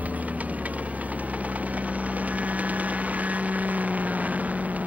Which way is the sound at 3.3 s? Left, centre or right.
Right.